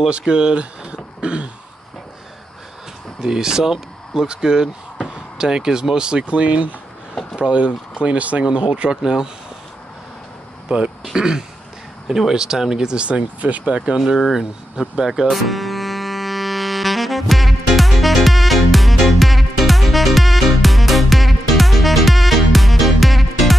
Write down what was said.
Looks good. The sump looks good. Tank is mostly clean. Probably the cleanest thing on the whole truck now. But anyway, it's time to get this thing fished back under and hooked back up.